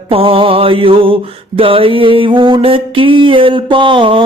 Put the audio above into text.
பாயோ தயை உனக்கியல்பா.